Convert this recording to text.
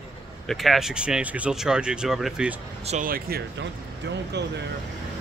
The cash exchange, because they'll charge you exorbitant fees. So like here, don't go there.